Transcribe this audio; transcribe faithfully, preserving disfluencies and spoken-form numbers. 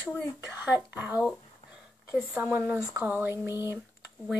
Actually cut out because someone was calling me when.